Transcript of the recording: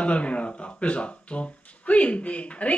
Almeno la tappa, esatto. Quindi,